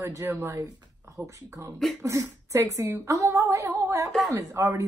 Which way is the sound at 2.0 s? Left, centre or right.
Right.